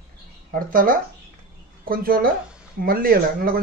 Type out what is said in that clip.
அடுத்தால கொஞ்சோல மல்லி இலை நல்லா கொஞ்சம்.